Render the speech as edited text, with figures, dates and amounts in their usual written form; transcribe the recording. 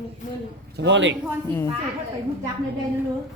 เฉพาะเหล็ก ทอน 10 บาท ไปรู้จักในได้นะเลย